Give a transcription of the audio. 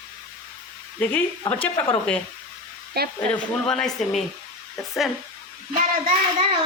দেখি আবার চেপটা করো কে। এটা ফুল বানাইছে মেয়ে, দেখছেন? দাঁড়াও দাঁড়াও দাঁড়াও।